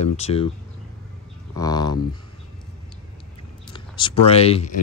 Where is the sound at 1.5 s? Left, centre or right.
Centre.